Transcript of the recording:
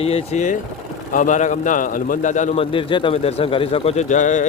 જઈએ છીએ. અમારા ગામના હનુમાન દાદાનું મંદિર છે, તમે દર્શન કરી શકો છો. જય.